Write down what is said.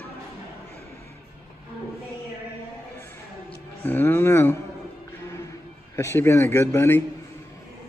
I don't know. Has she been a good bunny?